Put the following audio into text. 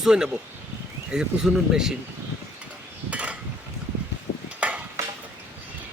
নেবো, এই যে কুচুনোর মেশিন।